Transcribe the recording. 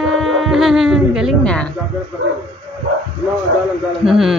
Galing na.